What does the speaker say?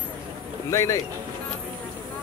नाही.